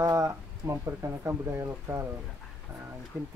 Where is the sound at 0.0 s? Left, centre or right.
Right.